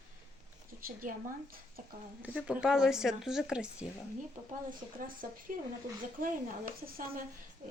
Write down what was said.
Тут ще діамант така. Тобі попалося дуже красиво. Мені попалась якраз сапфір, вона тут заклеєна, але це саме.